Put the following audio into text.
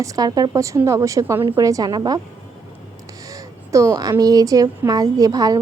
কার কার পছন্দ অবশ্যই কমেন্ট করে জানাবা। তো আমি এই যে মাছ দিয়ে ভালো।